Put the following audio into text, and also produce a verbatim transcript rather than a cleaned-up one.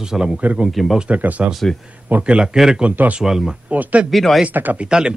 A la mujer con quien va usted a casarse, porque la quiere con toda su alma. Usted vino a esta capital en